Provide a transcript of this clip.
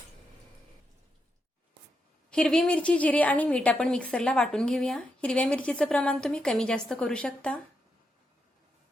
हिरवी मिरची, जिरे आणि मीठ आपण मिक्सरला वाटून घेऊया. हिरव्या मिरचीचं प्रमाण तुम्ही कमी जास्त करू शकता.